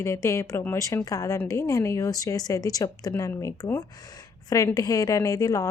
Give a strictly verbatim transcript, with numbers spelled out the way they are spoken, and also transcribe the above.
ఇదైతే ఏ ప్రమోషన్ కాదండి, నేను యూస్ చేసేది చెప్తున్నాను మీకు. ఫ్రంట్ హెయిర్ అనేది లాస్.